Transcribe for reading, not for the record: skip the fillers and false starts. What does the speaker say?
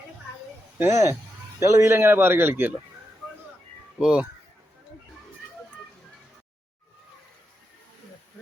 ഇയാൾ ഇതിലെങ്ങനെ പാറി കളിക്കല്ലോ. ഓ.